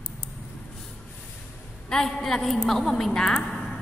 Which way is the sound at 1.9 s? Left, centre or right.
Centre.